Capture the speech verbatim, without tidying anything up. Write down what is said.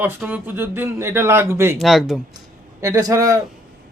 অষ্টমী পুজোর দিন এটা লাগবেই। একদম। এটা ছাড়া।